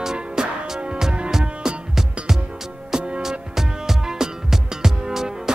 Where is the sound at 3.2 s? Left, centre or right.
Centre.